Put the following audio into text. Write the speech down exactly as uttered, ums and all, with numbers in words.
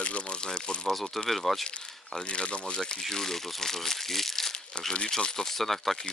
Allegro można je po dwa złote wyrwać, ale nie wiadomo, z jakich źródeł to są saszetki. Także licząc to w cenach takich.